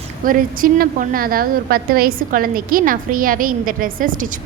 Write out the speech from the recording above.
ஒரு சின்ன பொண்ணு, அதாவது ஒரு 10 வயசு குழந்தைக்கு நான் ஃப்ரீயாகவே இந்த ட்ரெஸ்ஸை ஸ்டிச்.